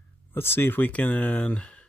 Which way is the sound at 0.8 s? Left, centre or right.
Left.